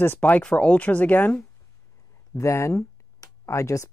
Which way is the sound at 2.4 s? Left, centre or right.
Left.